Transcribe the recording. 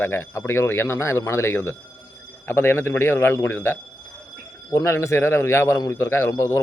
அப்படிங்கிற ஒரு எண்ணம் தான் இவர் மனதில் இருந்தது. அப்போ அந்த எண்ணத்தின்படியே அவர் வாழ்ந்து கொண்டிருந்தார். ஒரு நாள் என்ன செய்கிறார், அவர் வியாபாரம் முடிப்பதற்காக ரொம்ப தூரம்.